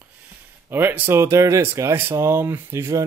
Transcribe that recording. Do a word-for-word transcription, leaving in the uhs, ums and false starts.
All right, so there it is, guys. Um, if you